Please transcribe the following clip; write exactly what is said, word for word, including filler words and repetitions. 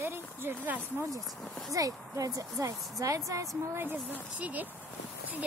Жир, заяц, молодец. Заяц, заяц, заяц, заяц, заяц, молодец. Да. Сидеть. Сидеть.